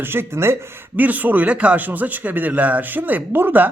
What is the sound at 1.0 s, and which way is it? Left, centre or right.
Speech, right.